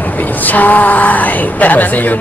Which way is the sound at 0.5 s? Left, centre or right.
Left.